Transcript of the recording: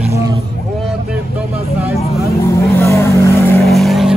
Vor dem Thomas Sainz. Alles prima.